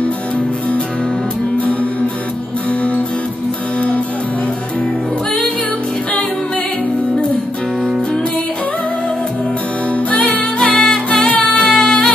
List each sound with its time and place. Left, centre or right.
1.6 s music: left
10.1 s music: left
10.7 s music: centre
11.1 s music: left
11.6 s music: centre